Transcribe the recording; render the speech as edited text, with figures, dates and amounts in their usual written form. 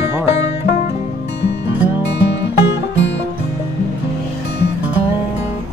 Heart.